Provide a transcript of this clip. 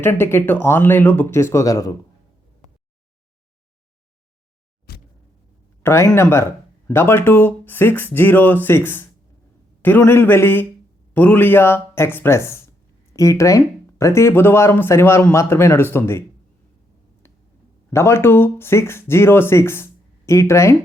Return ticket ఆన్లైన్లో book చేసుకోగలరు. Train number 22606 Tirunelveli Purulia express. ఈ ట్రైన్ ప్రతి బుధవారం, శనివారం మాత్రమే నడుస్తుంది. 22606 ఈ ట్రైన్.